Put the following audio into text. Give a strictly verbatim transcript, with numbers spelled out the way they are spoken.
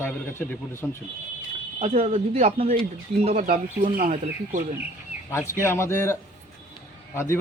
সাহেবের কাছে ডেপুটেশন ছিল। আচ্ছা দাদা, যদি আপনাদের এই তিন দফার দাবি পূরণ না হয় তাহলে কি করবেন? আজকে আমাদের আদিবাসী।